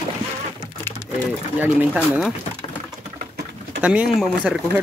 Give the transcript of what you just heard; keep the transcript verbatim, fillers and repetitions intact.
Eh, ya alimentando, ¿no? También vamos a recoger.